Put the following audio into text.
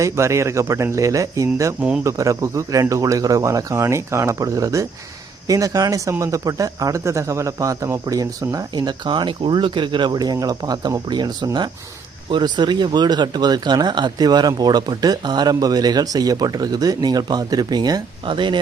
வரையறுக்கப்பட்ட நிலையில் இந்த 3 பரப்புக்கு 2 குழி குறைவான காணி காணப்படுகிறது. இந்த காணி சம்பந்தப்பட்ட அடுத்த தகவலை பார்த்தோம் அப்படின்னு சொன்னால், இந்த காணிக்கு உள்ளுக்கு இருக்கிற விடயங்களை பார்த்தோம் அப்படின்னு சொன்னால், ஒரு சிறிய வீடு கட்டுவதற்கான அத்திவாரம் போடப்பட்டு ஆரம்ப வேலைகள் செய்யப்பட்டிருக்குது. நீங்கள் பார்த்துருப்பீங்க. அதே